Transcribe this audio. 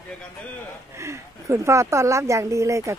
คุณพ่อต้อนรับอย่างดีเลยกับ